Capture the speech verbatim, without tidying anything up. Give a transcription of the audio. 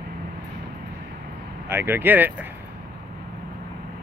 I go get it.